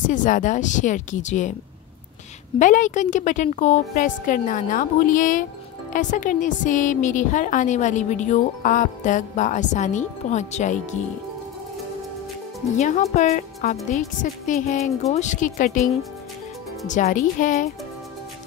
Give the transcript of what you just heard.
से ज़्यादा शेयर कीजिए। बेल आइकन के बटन को प्रेस करना ना भूलिए। ऐसा करने से मेरी हर आने वाली वीडियो आप तक बआसानी पहुंच जाएगी। यहाँ पर आप देख सकते हैं गोश्त की कटिंग जारी है।